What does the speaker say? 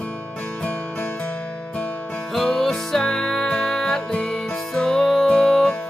Oh, silence.